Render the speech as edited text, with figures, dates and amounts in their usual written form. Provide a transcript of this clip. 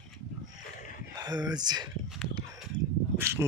Vishnu.